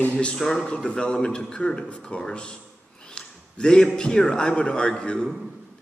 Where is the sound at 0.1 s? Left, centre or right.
Left.